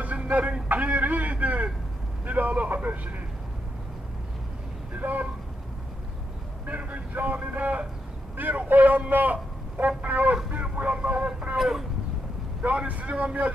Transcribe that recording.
Müezzinlerin piriydi Bilal-i Habeşi. Bilal bir gün camide bir o yanına hopluyor, bir bu yanına hopluyor. Yani sizin anlayacağınız.